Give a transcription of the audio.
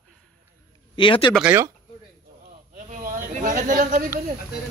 Ihatid ba kayo? Lakad na lang kami pala.